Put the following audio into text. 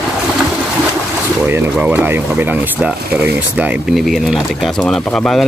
So ayan, nagwawala yung kabilang isda. Pero yung isda, binibigyan na natin. Kaso nga napakabagal.